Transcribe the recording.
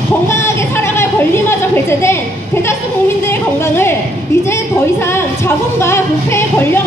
건강하게 살아갈 권리마저 배제된 대다수 국민들의 건강을 이제 더 이상 자본과 부패의 권력.